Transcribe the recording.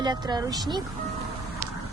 Электроручник.